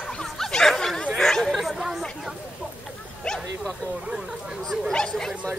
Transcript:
La devi fare con l'uno. Super Mario.